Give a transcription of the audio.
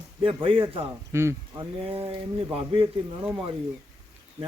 બે ભાઈ હતા અને એમની ભાભી હતી, મેણો માર્યો.